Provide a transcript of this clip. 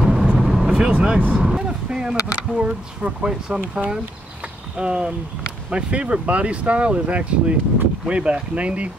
It feels nice. I've been a fan of Accords for quite some time. My favorite body style is actually way back, 90.